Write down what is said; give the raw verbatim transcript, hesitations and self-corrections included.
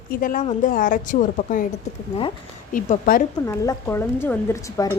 இதெல்லாம் வந்து அரைச்சி ஒரு பக்கம் எடுத்துக்கோங்க. இப்போ பருப்பு நல்லா குழஞ்சி வந்துருச்சு பாருங்கள்.